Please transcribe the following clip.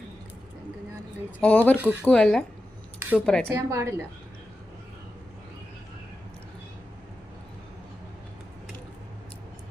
Over കുക്കും അല്ല, സൂപ്പറായിട്ട്. ചെയ്യാൻ പാടില്ല.